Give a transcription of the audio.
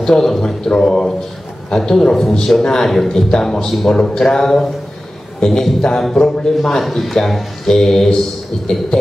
A todos los funcionarios que estamos involucrados en esta problemática que es este